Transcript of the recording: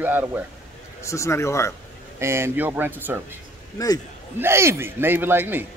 You're out of where? Cincinnati, Ohio. And your branch of service? Navy. Navy. Navy like me.